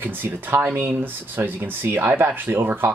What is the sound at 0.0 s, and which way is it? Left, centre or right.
Speech, right.